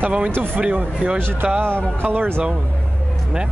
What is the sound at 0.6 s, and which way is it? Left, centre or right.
Speech, right.